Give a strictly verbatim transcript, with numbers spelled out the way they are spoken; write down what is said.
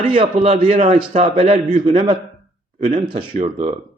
Yapılarda yer alan kitabeler büyük öneme, önem taşıyordu.